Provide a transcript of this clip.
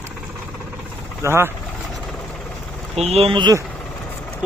Daha pulluğumuzu.